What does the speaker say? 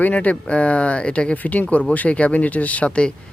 ক্যাবিনেটে এটাকে ফিটিং করব সেই ক্যাবিনেটের সাথে।